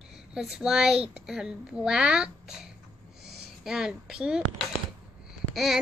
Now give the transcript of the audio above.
It's white and black and pink. And